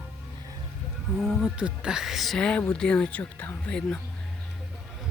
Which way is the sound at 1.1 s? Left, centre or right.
Centre.